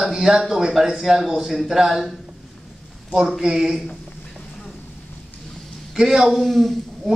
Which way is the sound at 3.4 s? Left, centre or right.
Centre.